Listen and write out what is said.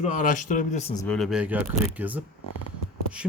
Araştırabilirsiniz böyle BGA crack yazıp. Şimdi